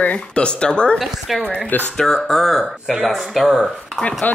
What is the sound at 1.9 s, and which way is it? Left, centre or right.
Speech, centre.